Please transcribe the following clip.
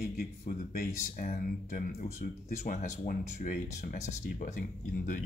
8 gig for the base, and also this one has 128 SSD, but I think in the